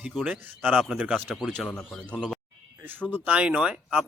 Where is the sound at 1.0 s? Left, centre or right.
Centre.